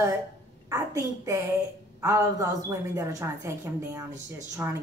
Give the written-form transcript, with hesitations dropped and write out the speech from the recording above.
But I think that all of those women that are trying to take him down is just trying to